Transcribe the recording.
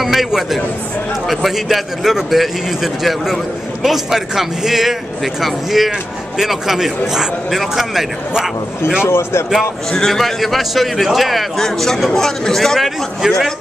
Mayweather, but he does it a little bit. He uses the jab a little bit. Most fighters come here, they come here, they don't come here. Whop. They don't come like that. Whop. Can you show us that pop? If I show you the jab, you ready? You ready?